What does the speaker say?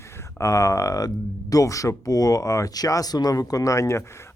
Довше по часу на виконання.